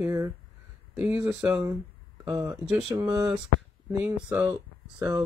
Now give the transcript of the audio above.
Here, these are selling Egyptian musk, neem soap, sells.